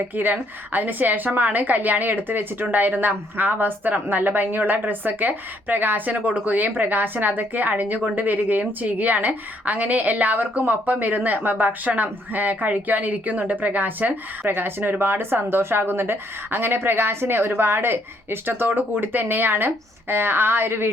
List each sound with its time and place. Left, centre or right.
0.2 s a woman's voice: right